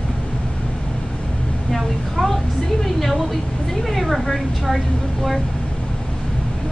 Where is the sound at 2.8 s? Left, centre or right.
Centre.